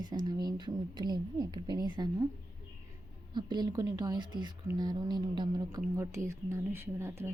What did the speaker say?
అవి ఏంటో గుర్తులేవు, ఎక్కడ పెట్టేశాను. మా పిల్లలు కొన్ని టాయ్స్ తీసుకున్నారు. నేను డమరుకం కూడా తీసుకున్నాను. శివరాత్రి.